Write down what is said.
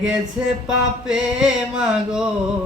গেছে পাপে মাগো।